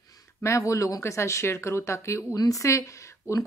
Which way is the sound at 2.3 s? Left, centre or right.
Left.